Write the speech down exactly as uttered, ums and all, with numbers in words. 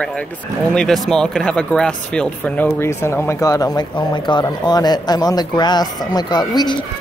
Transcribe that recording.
Eggs. Only this mall could have a grass field for no reason. Oh my god, oh my, oh my god, I'm on it. I'm on the grass. Oh my god, wee.